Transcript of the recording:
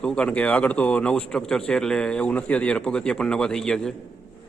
કારણ કે આગળ તો નવું સ્ટ્રક્ચર છે એટલે એવું નથી. અત્યારે પગથિયા પણ નવા થઈ ગયા છે.